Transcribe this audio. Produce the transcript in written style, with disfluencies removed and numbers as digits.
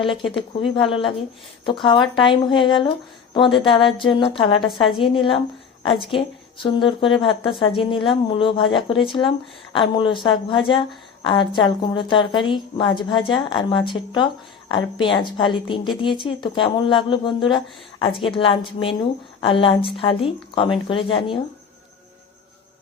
খেতে খুবই ভালো লাগে। তো খাওয়ার টাইম হয়ে গেল, তোমাদের দাদার জন্য থালাটা সাজিয়ে নিলাম। আজকে সুন্দর করে ভাতটা সাজিয়ে নিলাম। মূলো ভাজা করেছিলাম, আর মূলো শাক ভাজা, আর চাল কুমড়োর তরকারি, মাছ ভাজা, আর মাছের টক, আর পেঁয়াজ ফালি তিনটে দিয়েছি। তো কেমন লাগলো বন্ধুরা আজকের লাঞ্চ মেনু আর লাঞ্চ থালি, কমেন্ট করে জানিও।